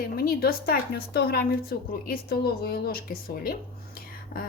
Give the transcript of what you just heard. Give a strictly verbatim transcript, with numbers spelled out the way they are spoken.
Мені достатньо сто грамів цукру і столової ложки солі.